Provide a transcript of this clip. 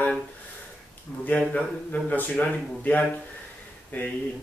Mundial, nacional y mundial.